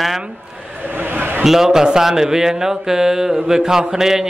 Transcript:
មលោកសន្និវាសនោះគឺវាខុសគ្នា។